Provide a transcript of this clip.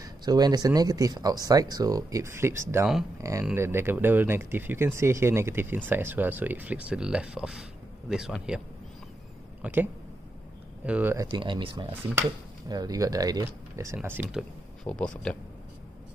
So when there's a negative outside, so it flips down, and the double negative, you can see here negative inside as well, so it flips to the left of this one here. Okay, I think I missed my asymptote. Well, you got the idea. There's an asymptote for both of them.